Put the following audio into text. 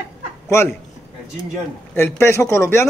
¿Cuál? El yin yang. ¿El peso colombiano?